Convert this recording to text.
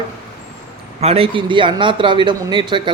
அனைத்து இந்திய அண்ணா திராவிட முன்னேற்ற.